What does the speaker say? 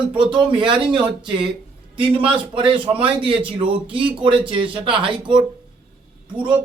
প্রথম হিয়ারিংয়ে হচ্ছে 3 মাস পরে সময় দিয়েছিল, কি করেছে সেটা হাইকোর্ট পুরো।